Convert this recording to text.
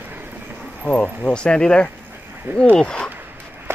Oh, a little sandy there. Ooh.